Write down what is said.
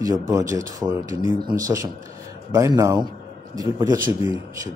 your budget for the new session. By now, the budget should be.